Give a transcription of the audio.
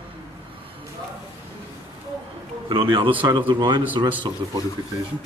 And on the other side of the Rhine is the rest of the fortification.